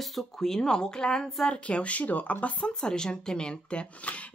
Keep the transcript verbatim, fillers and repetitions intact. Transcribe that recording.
Questo qui, il nuovo cleanser che è uscito abbastanza recentemente.